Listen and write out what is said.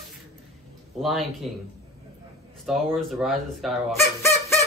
Lion King, Star Wars: The Rise of Skywalker.